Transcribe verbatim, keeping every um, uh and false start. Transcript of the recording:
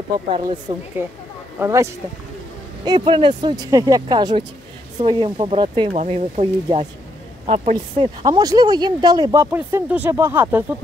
Поперли сумки. От бачите? І принесуть, як кажуть, своїм побратимам і поїдять. Апельсин. А можливо, їм дали, бо апельсин дуже багато. Тут.